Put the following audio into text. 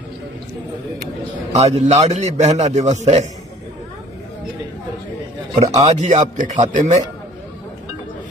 आज लाडली बहना दिवस है और आज ही आपके खाते में।